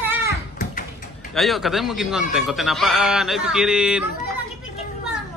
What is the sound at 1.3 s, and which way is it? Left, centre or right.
Speech, centre.